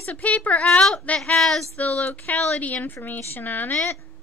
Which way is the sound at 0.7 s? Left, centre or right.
Centre.